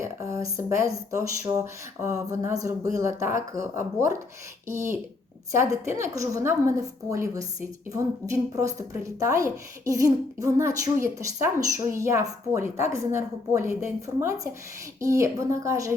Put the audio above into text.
Себе за те, що вона зробила так аборт. І ця дитина, я кажу, вона в мене в полі висить. І він просто прилітає, і вона чує те ж саме, що і я в полі, так, з енергополя йде інформація. І вона каже: